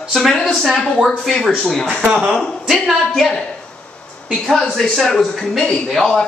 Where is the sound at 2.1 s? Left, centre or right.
Right.